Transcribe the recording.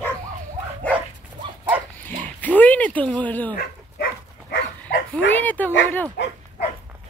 Πού είναι το μωρό; Πού είναι το μωρό;